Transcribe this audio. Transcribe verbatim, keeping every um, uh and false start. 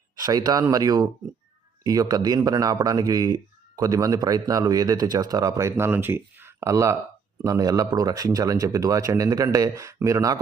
శైతాన్ మరియు ఈ యొక్క దీని పనిని ఆపడానికి కొద్దిమంది ప్రయత్నాలు ఏదైతే చేస్తారో ఆ ప్రయత్నాల నుంచి అల్లా నన్ను ఎల్లప్పుడూ రక్షించాలని చెప్పి దువా చేయండి. ఎందుకంటే మీరు నాకు.